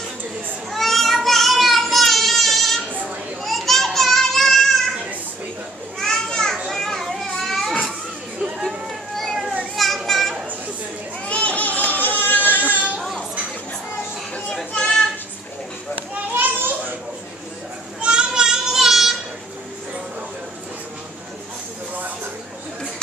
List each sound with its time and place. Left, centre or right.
0.7 s a sound: centre
3.4 s children playing: centre
5.9 s children playing: centre
8.6 s a sound: centre
9.8 s children playing: centre
11.2 s a sound: left
12.6 s children playing: right
16.3 s children playing: right
18.0 s children playing: centre